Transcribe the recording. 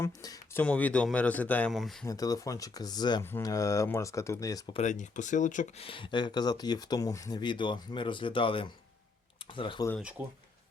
В цьому відео ми розглядаємо телефончик з, можна сказати, однієї з попередніх посилочок. Як я казав тоді в тому відео, ми розглядали, зараз хвилиночку.